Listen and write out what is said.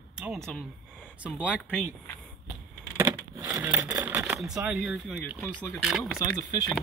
Oh, and some black paint. And then inside here, if you want to get a close look at that, oh, besides a fishing